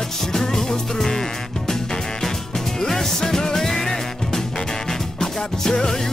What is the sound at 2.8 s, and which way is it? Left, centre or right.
Music, centre.